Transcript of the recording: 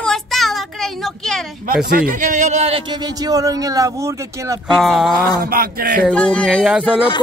Estaba, cree, y no quiere. Que sí. Que yo le daré aquí bien chivo en la burger, aquí en la pizza. Ah, según ella solo.